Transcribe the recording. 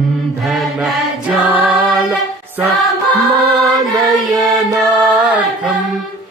जाल समानयनार्थम्।